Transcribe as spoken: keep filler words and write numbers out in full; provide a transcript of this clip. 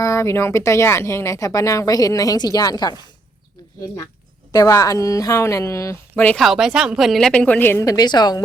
พี่น้องเป็นตาย้านแฮงไหนถ้าป้านางไปเห็นนะแฮงสิย้านคัก เห็นนะ แต่ว่าอันเฮานั่นบ่ได้เข้าไปซ้ำเพิ่นนี่แหละเป็นคนเห็นเพิ่นไปส่อง